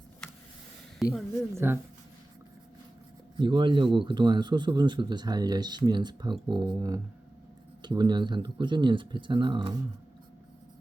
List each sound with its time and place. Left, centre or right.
1.0 s speech: centre
3.3 s speech: right